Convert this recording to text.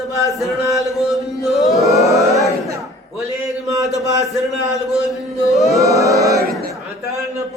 శరణాలు గోవిందో, పోలేరు మాత శరణాలు గోవిందో. మాతాన్న.